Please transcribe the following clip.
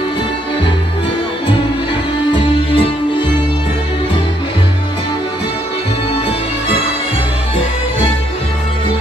(no speech)